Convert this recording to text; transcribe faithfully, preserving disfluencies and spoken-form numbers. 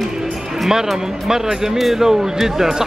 مرة مرة جميلة وجدا صح.